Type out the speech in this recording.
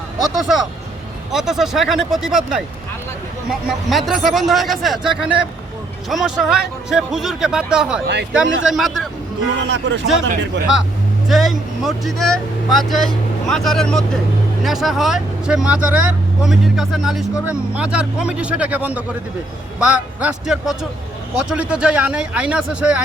অথচ অথচ সেখানে প্রতিবাদ নাই। মাদ্রাসা বন্ধ হয়ে গেছে, যেখানে সমস্যা হয় সে হুজুরকে বাদ দেওয়া হয়। তেমনি যে তুলনা না করে সমাধান বের করে। হ্যাঁ, যেই মসজিদে বা যেই মাজারের মধ্যে নেশা হয় সে মাজারের কমিটির কাছে নালিশ করবে, মাজার কমিটি সেটাকে বন্ধ করে দিবে। বা রাষ্ট্রের প্রচলিত যে আইন আছে সেই।